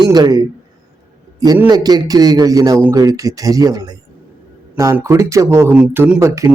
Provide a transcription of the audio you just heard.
நீங்கள் என்ன கேட்கிறீர்கள் என உங்களுக்கு தெரியவில்லை. நான் குடிக்கப் போகும் துன்ப.